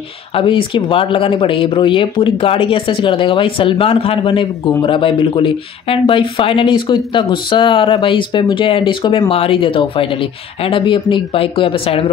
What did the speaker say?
अभी इसकी वाट लगानी पड़ेगी ब्रो, ये पूरी गाड़ी की ऐसे कर देगा भाई, सलमान खान बने घूम रहा है भाई बिल्कुल ही। एंड भाई फाइनली इसको इतना गुस्सा आ रहा है भाई इस पर मुझे, एंड इसको मैं मार ही देता हूँ फाइनली। एंड अभी अपनी बाइक को यहाँ पे साइड में।